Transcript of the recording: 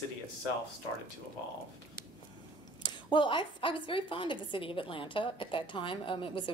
City itself started to evolve? Well, I was very fond of the city of Atlanta at that time. It was a